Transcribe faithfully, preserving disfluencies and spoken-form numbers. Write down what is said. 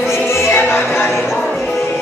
Ingie majaribuni.